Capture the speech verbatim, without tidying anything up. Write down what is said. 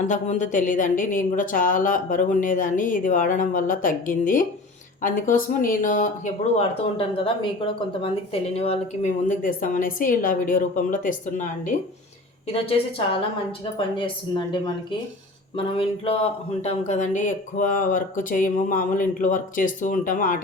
అంతకుముందు తెలియదండి. నేను కూడా చాలా బరువు ఉండేదాన్ని. ఇది వాడడం వల్ల తగ్గింది. అందుకోసము నేను ఎప్పుడూ వాడుతూ ఉంటాను కదా, మీకు కూడా కొంతమందికి తెలియని వాళ్ళకి మేము ముందుకు తెస్తామనేసి ఇలా వీడియో రూపంలో తెస్తున్నా అండి. ఇది వచ్చేసి చాలా మంచిగా పనిచేస్తుందండి మనకి. మనం ఇంట్లో ఉంటాం కదండి, ఎక్కువ వర్క్ చేయము, మామూలు ఇంట్లో వర్క్ చేస్తూ ఉంటాము. ఆ.